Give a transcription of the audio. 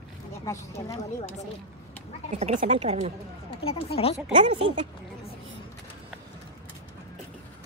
باش. پکړې سبن کې ورونه. لا لا، صحیح.